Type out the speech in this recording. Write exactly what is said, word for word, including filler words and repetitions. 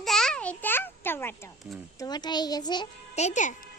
এটা tomato, tomato হয়ে গেছে, তাই তো?